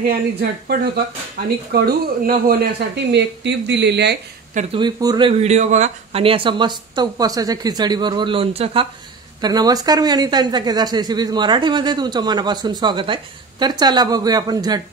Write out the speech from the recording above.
हे आणि झटपट होतं आणि कडू न होण्यासाठी मी एक टीप दिलेली आहे, तर तुम्ही पूर्ण व्हिडिओ बघा आणि असं मस्त उपवासाच्या खिचडीबरोबर लोणचं खा. तर नमस्कार, मी अनिता, अनिता केदार रेसिपीज मराठीमध्ये तुमचं मनापासून स्वागत आहे. तर चला बघूया आपण.